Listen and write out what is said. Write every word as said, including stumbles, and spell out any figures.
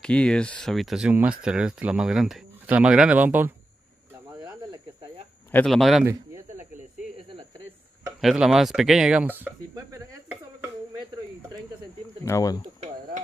Aquí es habitación máster, esta es la más grande. Esta es la más grande, ¿va, don Pablo? La más grande es la que está allá. Esta es la más grande. Y esta es la que le sigue, esta es la tres. Esta es la más pequeña, digamos. Sí, pues, pero esta es solo como un metro y treinta centímetros. Ah, bueno. Cuadrado.